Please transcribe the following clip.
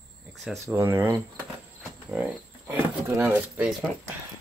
Accessible in the room. All right, let's go down this basement.